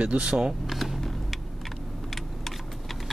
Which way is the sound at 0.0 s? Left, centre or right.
Right.